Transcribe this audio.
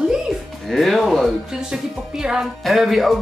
Lief. Heel leuk. Er zit een stukje papier aan. En we hebben hier ook